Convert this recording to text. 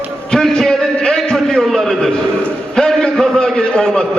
Türkiye'nin en kötü yollarıdır. Her gün kaza olmakta.